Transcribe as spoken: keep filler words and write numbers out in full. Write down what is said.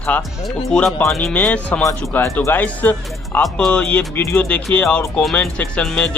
था वो पूरा पानी में समा चुका है। तो गाइस आप ये वीडियो देखिए और कमेंट सेक्शन में।